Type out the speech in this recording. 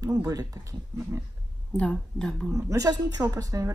Ну, были такие моменты. Да, было. Ну, сейчас ничего, в последнее.